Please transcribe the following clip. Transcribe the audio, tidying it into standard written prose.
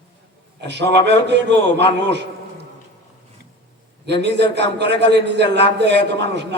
স্বভাবে হইব মানুষ যে নিজের কাম করে খালি নিজের লাভ দেয়, এত মানুষ না।